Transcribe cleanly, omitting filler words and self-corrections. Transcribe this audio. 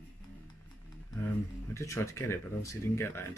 I did try to get it, but obviously didn't get that in